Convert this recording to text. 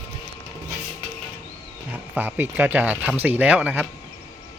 นะฮะฝาปิดก็จะทำสีแล้วนะครับ